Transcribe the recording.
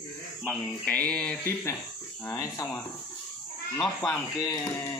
Bằng cái tip này. Đấy, xong rồi nót qua một cái.